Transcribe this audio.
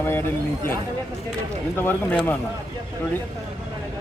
20 అడుగుల నుంచి అని. ఇంతవరకు మేము అన్నాం. చూడు.